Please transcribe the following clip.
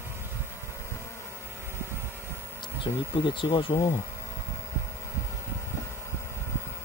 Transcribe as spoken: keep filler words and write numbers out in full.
좀 이쁘게 찍어줘.